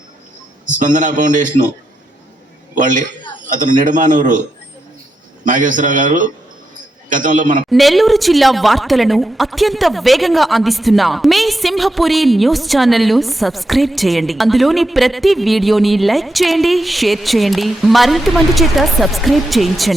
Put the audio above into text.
స్పందన ఫౌండేషను వాళ్ళ అతను నిడమానూరు నాగేశ్వరరావు గారు గతంలో మన నెల్లూరు జిల్లా వార్తలను అత్యంత వేగంగా అందిస్తున్న మీ సింహపురి న్యూస్ ఛానల్ ను సబ్స్క్రైబ్ చేయండి. అందులోని ప్రతి వీడియోని లైక్ చేయండి, షేర్ చేయండి, మరింత మంది చేత సబ్స్క్రైబ్ చేయించండి.